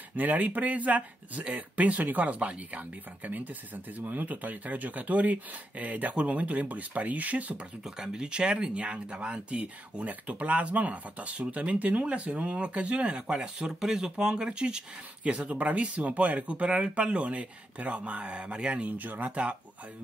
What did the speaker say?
Nella ripresa, penso Nicola sbagli i cambi, francamente, 60° minuto toglie tre giocatori, da quel momento l'Empoli sparisce, soprattutto il cambio di Cerri, Niang davanti un ectoplasma, non ha fatto assolutamente nulla se non un'occasione nella quale ha sorpreso Pongracic, che è stato bravissimo poi a recuperare il pallone, però Mariani in giornata